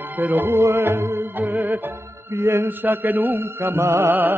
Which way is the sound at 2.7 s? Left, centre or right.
Right.